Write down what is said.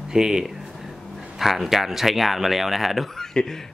ที่ ผ่านการใช้งานมาแล้วนะฮะด้วย